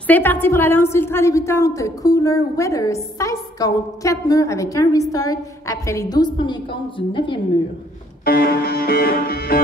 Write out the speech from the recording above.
C'est parti pour la danse ultra débutante Cooler Weather. 16 comptes, 4 murs avec un restart après les 12 premiers comptes du 9e mur.